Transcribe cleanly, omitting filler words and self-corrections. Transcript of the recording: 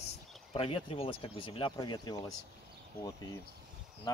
проветривалась, как бы земля проветривалась. Вот, и